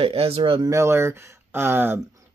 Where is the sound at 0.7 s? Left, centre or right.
Right.